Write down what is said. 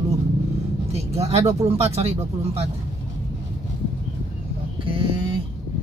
23, 24, sorry, 24. Oke.